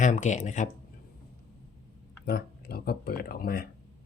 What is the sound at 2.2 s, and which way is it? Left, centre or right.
Speech, left.